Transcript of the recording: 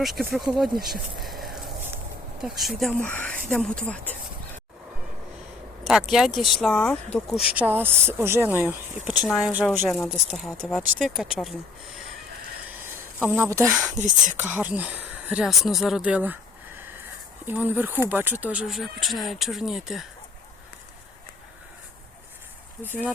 Трошки прохолодніше. Так що йдемо готувати. Так, я дійшла до куща з ожиною і починаю вже ожина достигати. Бачите, яка чорна. А вона буде, дивіться, яка гарно рясно зародила. І вон вверху, бачу, теж вже починає чорніти. Вона.